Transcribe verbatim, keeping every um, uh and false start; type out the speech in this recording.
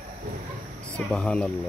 সুবহানাল্লাহ।